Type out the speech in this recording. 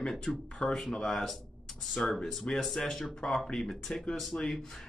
To personalized service. We assess your property meticulously.